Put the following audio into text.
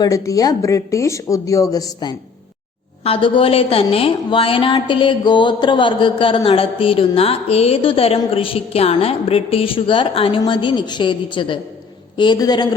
പ്പെടുത്തിയ British ഉദ്യോഗസ്ഥൻ. അതുപോലെ തന്നെ വയനാട്ടിലെ ഗോത്രവർഗക്കാർ നടത്തിയിരുന്ന ഏതുതരം കൃഷിക്കാണ് ബ്രിട്ടീഷുകാർ അനുമതി നിഷേധിച്ചത്? ഏതുതരം?